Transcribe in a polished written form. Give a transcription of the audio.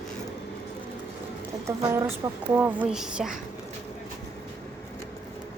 Та давай розпаковуйся.